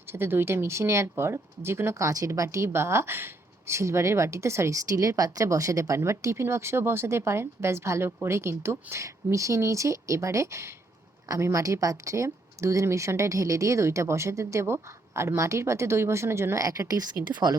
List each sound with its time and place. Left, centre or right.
0.0 s speech: right
16.6 s speech: right